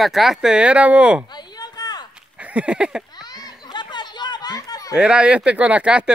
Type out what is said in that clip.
Conacaste era vos. Era este Conacaste.